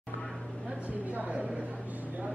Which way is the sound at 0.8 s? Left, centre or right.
Right.